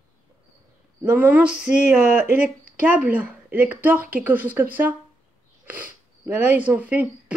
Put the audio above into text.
Normalement, c'est Electcable, Elector, quelque chose comme ça. Mais là, ils ont fait une